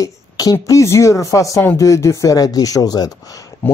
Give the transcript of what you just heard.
كاين plusieurs façons de faire هاد les choses هادو.